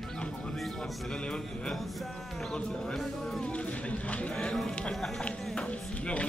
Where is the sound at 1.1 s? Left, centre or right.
Left.